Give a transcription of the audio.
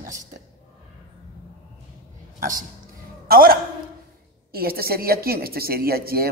Así. Ahora, ¿y este sería quién? Este sería Y.